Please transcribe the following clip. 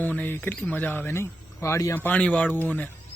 ને એ કેટલી મજા આવે નહીં? વાડિયા પાણી વાળવું ને.